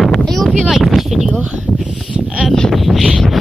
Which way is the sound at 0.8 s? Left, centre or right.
Centre.